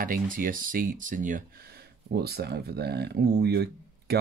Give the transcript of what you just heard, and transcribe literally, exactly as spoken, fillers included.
Adding to your seats and your, what's that over there? Oh, your